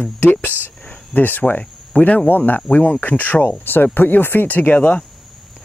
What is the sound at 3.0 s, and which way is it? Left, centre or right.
Speech, left.